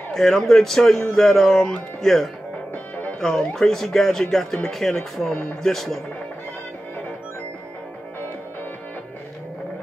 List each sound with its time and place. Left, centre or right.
0.1 s speech: centre
2.7 s music: left
3.2 s speech: centre